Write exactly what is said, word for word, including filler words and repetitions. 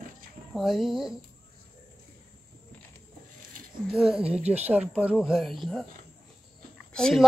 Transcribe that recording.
Aí disseram para o velho, né? Aí.